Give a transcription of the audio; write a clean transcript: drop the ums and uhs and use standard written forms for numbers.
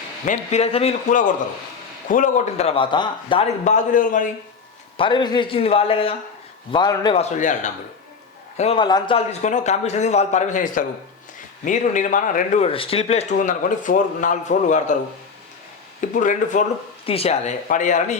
మేము పిలిస్తే వీళ్ళు కూలగొడతారు. కూలగొట్టిన తర్వాత దానికి బాధ్యులు ఎవరు మరి? పర్మిషన్ ఇచ్చింది వాళ్ళే కదా, వాళ్ళ నుండే వసూలు చేయాలి డబ్బులు. వాళ్ళు లంచాలు తీసుకొని కమిషన్ వాళ్ళు పర్మిషన్ ఇస్తారు. మీరు నిర్మాణం 2 స్టిల్ ప్లేస్ 2 ఉందనుకోండి, 4 ఫ్లోర్లు కడతారు. ఇప్పుడు 2 ఫ్లోర్లు తీసేయాలి, పడేయాలని.